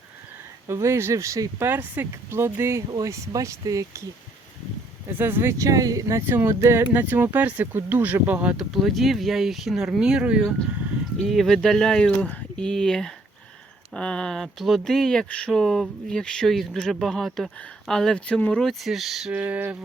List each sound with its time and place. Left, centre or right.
0.7 s speech: right
1.6 s speech: right
2.9 s speech: right
5.1 s speech: right
8.5 s speech: centre
11.3 s speech: centre
18.6 s speech: centre
19.3 s speech: right